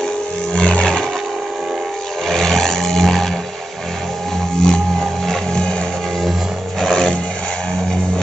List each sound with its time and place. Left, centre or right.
2.2 s roar: centre
4.6 s vehicle: left
5.0 s music: centre
5.5 s music: centre
6.8 s a sound: centre